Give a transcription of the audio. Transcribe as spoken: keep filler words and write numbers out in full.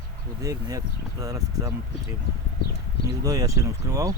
Води як не як зараз так само потрібно. Гніздо я ще не вскривав.